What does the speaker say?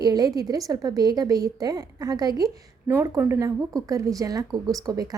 ಎಳೆದಿದ್ದರೆ ಸ್ವಲ್ಪ ಬೇಗ ಬೇಯುತ್ತೆ. ಹಾಗಾಗಿ ನೋಡಿಕೊಂಡು ನಾವು ಕುಕ್ಕರ್ ವಿಷಲ್ನ ಕೂಗಿಸ್ಕೋಬೇಕಾಗುತ್ತೆ.